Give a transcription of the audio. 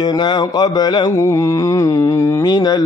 قبلهم من.